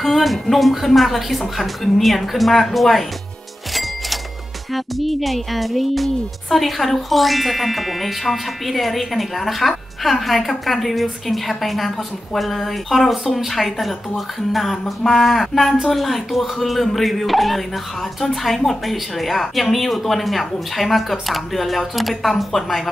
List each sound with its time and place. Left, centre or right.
0.0 s music: centre
4.7 s music: centre
22.4 s speech: centre